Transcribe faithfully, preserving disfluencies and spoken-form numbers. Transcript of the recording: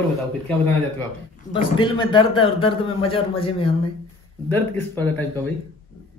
और बताओ फिर क्या बताना चाहते हो आप? बस दिल में दर्द है और दर्द में मजा और मजे में हम हैं। दर्द किस पर टाइप का भाई?